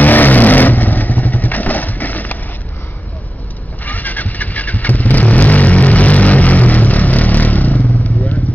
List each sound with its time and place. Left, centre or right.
0.0 s vehicle: left
3.8 s vehicle: left